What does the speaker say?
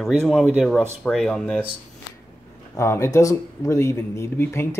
The reason why we did a rough spray on this, it doesn't really even need to be painted.